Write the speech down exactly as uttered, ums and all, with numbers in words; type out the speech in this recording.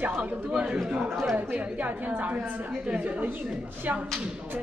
跑得多的时候，对，会有第二天早上起来对觉得硬僵硬。对。